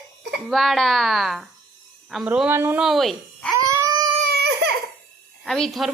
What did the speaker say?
વાળા. આમ રોવાનું ન હોય. આવી.